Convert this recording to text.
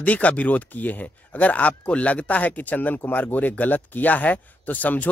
का विरोध किए हैं। अगर आपको लगता है कि चंदन कुमार गोरे गलत किया है तो समझो।